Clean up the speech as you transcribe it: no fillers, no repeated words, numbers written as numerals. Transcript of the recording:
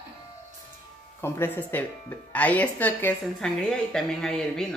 Compres este, hay esto que es en sangría y también hay el vino.